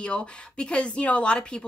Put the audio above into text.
Because, you know, a lot of people